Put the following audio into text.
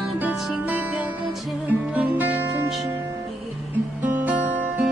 的情意表达千万分之一。